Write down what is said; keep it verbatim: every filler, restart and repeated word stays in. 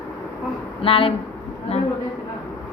ನಾಳೆ.